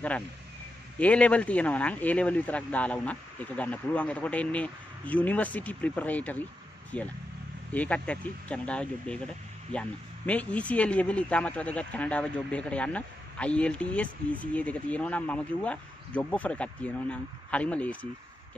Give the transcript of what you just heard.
කරන්න. A level තියෙනවා නම් A level විතරක් දාලා වුණත් ඒක ගන්න පුළුවන්. එතකොට එන්නේ යුනිවර්සිටි ප්‍රිපරේටරි කියලා. ඒකත් ඇති කැනඩාවේ ජොබ් එකකට යන්න. මේ ECA ලියවිලි ඉතාමත් වැදගත් කැනඩාවේ ජොබ් එකකට යන්න. IELTS ECA දෙක තියෙනවා නම් මම කිව්වා ජොබ් ඔෆර් එකක් තියෙනවා නම් හරිම ලේසි.